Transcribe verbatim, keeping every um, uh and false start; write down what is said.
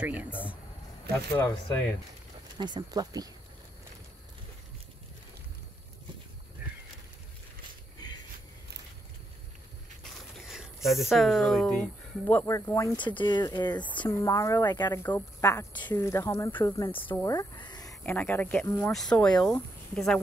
Nutrients. That's what I was saying. Nice and fluffy. That just seems really So deep. what we're going to do is tomorrow I gotta go back to the home improvement store and I gotta get more soil because I